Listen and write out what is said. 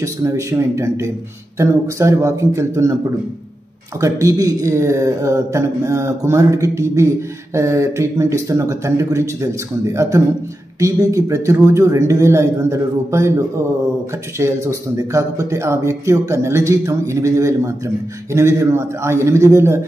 చేసుకున్న విషయం ఏంటంటే, తను ఒకసారి వాకింగ్కి వెళ్తున్నప్పుడు ఒక టీబీ తన కుమారుడికి టీబీ ట్రీట్మెంట్ ఇస్తున్న ఒక తండ్రి గురించి తెలుసుకుంది. అతను టీబీకి ప్రతిరోజు 2500 రూపాయలు ఖర్చు చేయాల్సి వస్తుంది. కాకపోతే ఆ వ్యక్తి యొక్క నెల జీతం 8,000 మాత్రమే. 8,000 మాత్రమే. ఆ 8,000